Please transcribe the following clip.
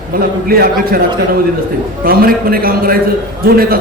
मला कुठलीही अपेक्षा राजकारणामध्ये नसते. प्रामाणिकपणे काम करायचं. जो नेता.